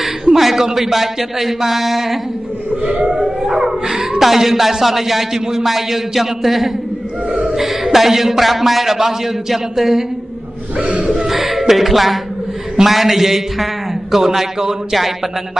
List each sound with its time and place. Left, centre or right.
0.0 s a sound: centre
0.7 s speech: centre
2.7 s siren: right
3.3 s wail: centre
4.2 s speech: centre
10.8 s a sound: right
11.2 s speech: centre